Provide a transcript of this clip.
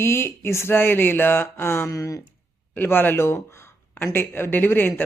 ఈ ఇశ్రాయేలీల వాళ్ళలో అంటే డెలివరీ అయిన